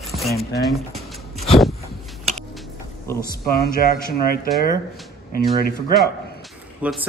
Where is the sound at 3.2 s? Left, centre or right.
Left.